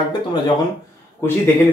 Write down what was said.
থাকবে, তোমরা যখন খুশি দেখে।